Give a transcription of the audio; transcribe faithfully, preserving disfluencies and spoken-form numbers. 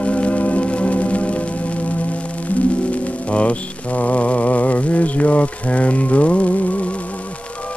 A star is your candle.